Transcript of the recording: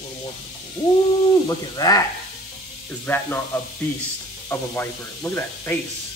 A little more for the cool. Ooh, look at that. Is that not a beast of a viper? Look at that face.